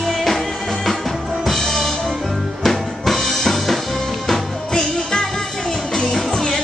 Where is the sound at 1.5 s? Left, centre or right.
Centre.